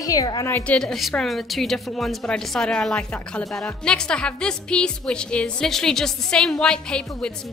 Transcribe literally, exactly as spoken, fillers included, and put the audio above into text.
Here, and I did experiment with two different ones, but I decided I like that color better. Next I have this piece, which is literally just the same white paper with some